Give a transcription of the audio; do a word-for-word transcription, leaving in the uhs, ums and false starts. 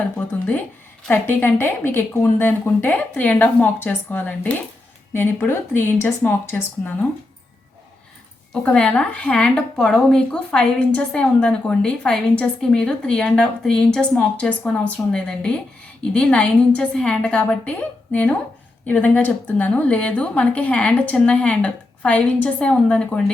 సరిపోతుంది. థర్టీ కంటే మీకు ఎక్కువ ఉంది అనుకుంటే three and half mark చేసుకోవాలండి. నేను ఇప్పుడు three inches mark చేసుకున్నాను. ఒకవేళ హ్యాండ్ పొడవు మీకు ఫైవ్ ఇంచెసే ఉందనుకోండి, ఫైవ్ ఇంచెస్కి మీరు three and half three inches mark చేసుకోని అవసరం లేదండి. ఇది nine inches hand కాబట్టి నేను ఈ విధంగా చెప్తున్నాను. లేదు, మనకి హ్యాండ్ చిన్న హ్యాండ్ ఫైవ్ ఇంచెసే ఉందనుకోండి.